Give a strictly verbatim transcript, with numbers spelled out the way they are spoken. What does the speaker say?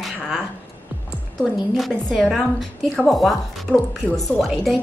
คะ ตัวนี้เนี่ยเป็นเซรั่มที่เขาบอกว่าปลุกผิวสวยได้